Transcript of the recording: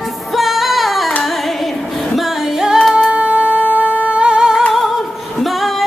Fight my own, my.